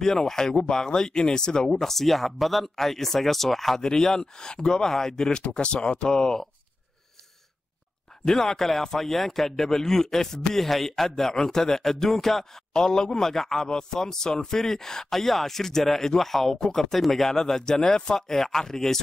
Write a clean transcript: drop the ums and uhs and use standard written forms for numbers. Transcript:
Waxay ugu baaqday inay sida ugu dhaqsiyaha badan ay isaga soo xaadiriyaan goobaha ay diriirtu ka socoto. Dhinaca kale, afhayeenka WFP, hay-adda cuntada adduunka, oo lagu magacaabo Thomson Phiri, ayaa shir jaraa'id waxa uu ku qabtay magaalada Janeefa ee cariga.